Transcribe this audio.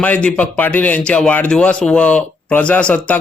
दीपक पाटील यांच्या वाढदिवस व प्रजासत्ताक.